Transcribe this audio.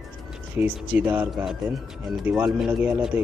Fees जिदार कहते हैं, यानी दीवार में लगे वाला। तो।